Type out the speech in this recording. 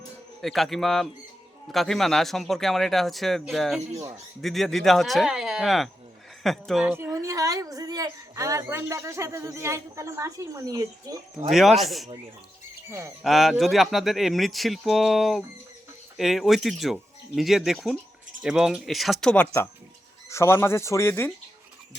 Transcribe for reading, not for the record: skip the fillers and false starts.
এই কাকিমা, কাকিমা না সম্পর্কে আমার এটা হচ্ছে দিদা হচ্ছে। হ্যাঁ, তো মাসিমণি হয় যদি আমার বোন বেটার সাথে যদি হয় তাহলে মাসিমণি হচ্ছে। ভিউয়ার্স, যদি আপনাদের এই মৃৎশিল্প এই ঐতিহ্য নিজে দেখুন এবং এই স্বাস্থ্য বার্তা সবার মাঝে ছড়িয়ে দিন।